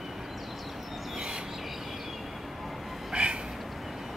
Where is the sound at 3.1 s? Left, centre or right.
Centre.